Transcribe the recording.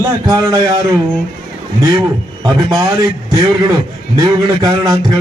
ಕಾರಣ ಯಾರು? ನೀವು ಅಭಿಮಾನಿ ದೇವರುಗಳು, ನೀವುಗಳ ಕಾರಣ ಅಂತ.